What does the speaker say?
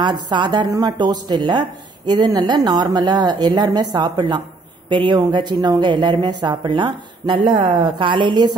சாதாரணமாக டோஸ்ட் இல்லை, இது நல்லா நார்மலாக எல்லாருமே சாப்பிடலாம். பெரியவங்க சின்னவங்க எல்லாருமே சாப்பிடலாம். நல்லா காலையிலேயே.